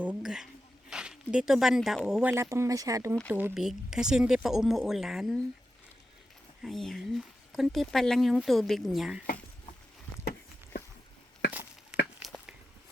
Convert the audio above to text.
Dito banda oh, wala pang masyadong tubig kasi hindi pa umuulan. Ayan. Kunti pa lang yung tubig niya.